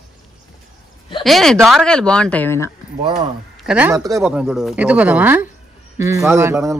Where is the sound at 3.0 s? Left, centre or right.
Right.